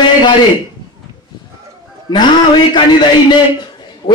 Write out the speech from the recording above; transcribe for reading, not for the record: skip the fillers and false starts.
Wega rĩ, na wĩ kanitha-inĩ.